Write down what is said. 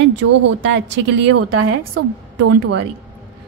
जो होता है अच्छे के लिए होता है, so don't worry.